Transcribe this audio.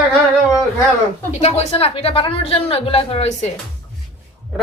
পিঠা হয়েছে না, পিঠা বানানোর জন্য এগুলা করা হয়েছে।